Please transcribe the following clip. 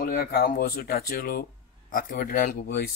మామూలుగా కాంబోస్ టచ్లు అతకబెట్టడానికి ఉపయోగిస్తారు.